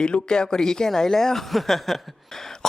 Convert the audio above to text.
ดีดลูกแก้วก็ดีแค่ไหนแล้ว